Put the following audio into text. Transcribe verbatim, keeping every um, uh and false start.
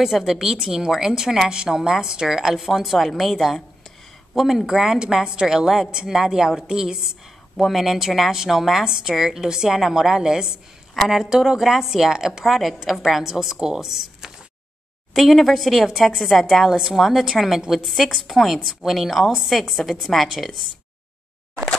Of the B team were International Master Alfonso Almeida, Woman Grandmaster-elect Nadia Ortiz, Woman International Master Luciana Morales, and Arturo Gracia, a product of Brownsville Schools. The University of Texas at Dallas won the tournament with six points, winning all six of its matches.